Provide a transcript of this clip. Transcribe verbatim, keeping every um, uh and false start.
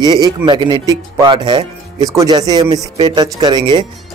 ये एक magnetic part है, इसको जैसे हम इस पे टच करेंगे।